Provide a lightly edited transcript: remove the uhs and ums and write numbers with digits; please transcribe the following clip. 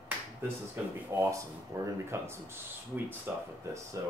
This is going to be awesome. We're going to be cutting some sweet stuff with this. So.